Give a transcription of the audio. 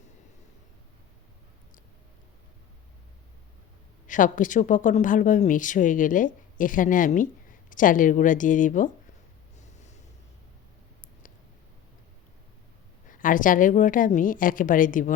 সব কিছু উপকরণ ভালোভাবে মিক্স হয়ে গেলে এখানে আমি চালের গুঁড়া দিয়ে দিব। আর চালের গুঁড়াটা আমি একেবারে দিব।